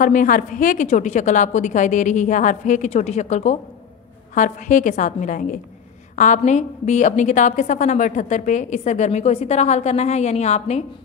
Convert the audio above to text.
में हर्फ हे की छोटी शक्ल आपको दिखाई दे रही है, हर्फ हे की छोटी शक्ल को हर्फ हे के साथ मिलाएंगे। आपने भी अपनी किताब के सफ़ा नंबर 78 पे इस सरगर्मी को इसी तरह हल करना है, यानी आपने।